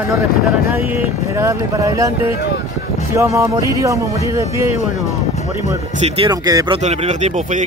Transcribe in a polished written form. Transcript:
No respetar a nadie, era darle para adelante. Si íbamos a morir, íbamos a morir de pie y bueno, morimos de pie. ¿Sintieron que de pronto en el primer tiempo fue